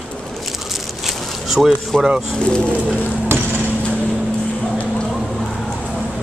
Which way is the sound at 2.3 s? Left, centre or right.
Left.